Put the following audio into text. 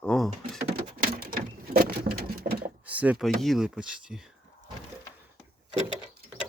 О, все поїли почти.